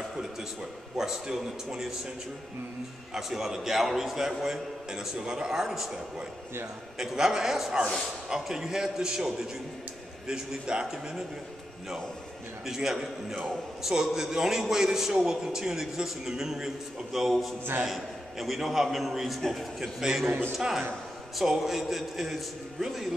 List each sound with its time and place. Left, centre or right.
0.9 s a man's voice: centre
3.2 s a man's voice: centre
7.0 s a man's voice: centre
12.6 s a man's voice: centre
20.2 s a man's voice: right
20.5 s a man's voice: centre